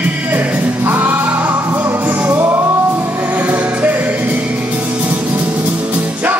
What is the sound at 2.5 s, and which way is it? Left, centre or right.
Music, right.